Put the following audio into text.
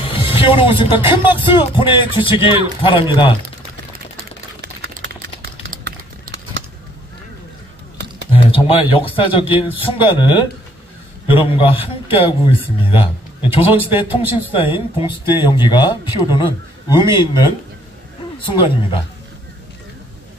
피어오르고 있습니다. 큰 박수 보내주시길 바랍니다. 네, 정말 역사적인 순간을 여러분과 함께하고 있습니다. 조선시대 통신수단인 봉수대의 연기가 피어오르는 의미 있는 순간입니다.